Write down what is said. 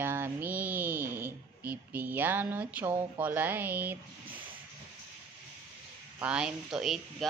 Yummy! Bibiano chocolate. Time to eat.